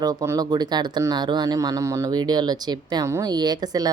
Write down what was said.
రూపంలో గుడి కడుతున్నారు అని మనం మొన్న వీడియోలో చెప్పాము. ఈ ఏకశిలా.